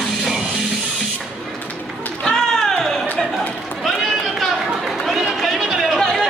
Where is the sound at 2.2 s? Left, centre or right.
Centre.